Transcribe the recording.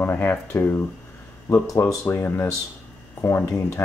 Going to have to look closely in this quarantine tank.